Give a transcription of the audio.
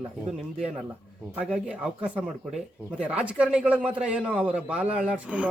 ಇದು ನಿಮ್ದೇನಲ್ಲ. ಹಾಗಾಗಿ ಅವಕಾಶ ಮಾಡಿಕೊಡಿ. ಮತ್ತೆ ರಾಜಕಾರಣಿಗಳಿಗೆ ಮಾತ್ರ ಏನೋ ಅವರ ಬಾಲ ಅಳ್ಳಾಡ್ಸ್ಕೊಂಡು.